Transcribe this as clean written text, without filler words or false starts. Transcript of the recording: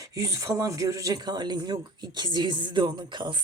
Yüz falan görecek halin yok. İkiz yüzü de ona kalsın.